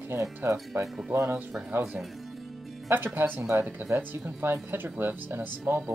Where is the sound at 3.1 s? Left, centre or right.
Right.